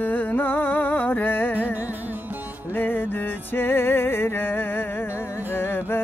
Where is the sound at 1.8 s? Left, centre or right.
Right.